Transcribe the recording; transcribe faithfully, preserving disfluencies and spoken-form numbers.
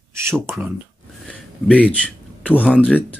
شكرا. Page two hundred.